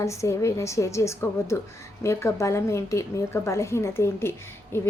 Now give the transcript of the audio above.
ఏవైనా షేర్ చేసుకోవద్దు. మీ యొక్క బలం ఏంటి, మీ యొక్క బలహీనత ఏంటి, ఇవి.